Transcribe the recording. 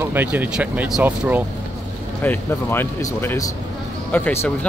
Not making any checkmates after all. Hey, never mind, is what it is. Okay, so we've now